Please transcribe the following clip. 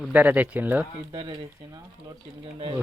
ఇద్దరే తెచ్చిండ్రు. ఇద్దరే తెచ్చిన లోడ్.